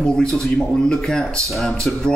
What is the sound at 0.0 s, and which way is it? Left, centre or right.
Speech, centre.